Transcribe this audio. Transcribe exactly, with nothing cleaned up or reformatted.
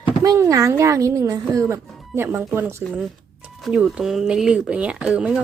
แม่งง้างยากนิดนึงนะเออแบบเนี่ยบางตัวหนังสือมัน อยู่ตรงในหลืบอะไรเงี้ยเออไม่ก็